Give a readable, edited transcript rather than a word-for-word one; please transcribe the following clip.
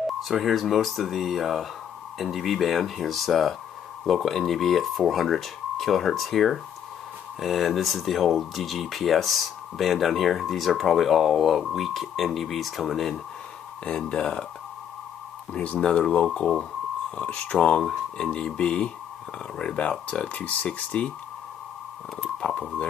So here's most of the NDB band. Here's local NDB at 400 kilohertz here. And this is the whole DGPS band down here. These are probably all weak NDBs coming in. And here's another local strong NDB, right about 260. Pop over there.